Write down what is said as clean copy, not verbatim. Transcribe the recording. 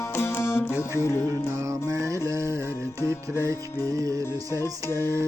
Dökülür nameler titrek bir sesle.